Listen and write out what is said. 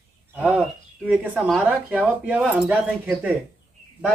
हाँ, तू एके समारा, खियावा पियावा, हम जात हई खेते।